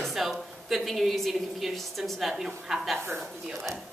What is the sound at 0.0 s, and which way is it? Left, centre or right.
Speech, centre.